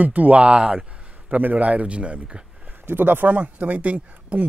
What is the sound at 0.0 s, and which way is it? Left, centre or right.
Speech, right.